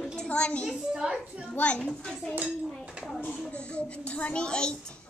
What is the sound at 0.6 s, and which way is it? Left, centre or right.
Speech, centre.